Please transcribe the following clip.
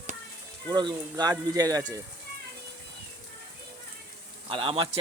পুরো গাছ ভিজে গেছে। আর আমার।